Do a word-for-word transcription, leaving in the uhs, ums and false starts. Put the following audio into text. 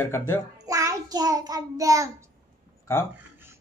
कर दो। Like share कर दो। का?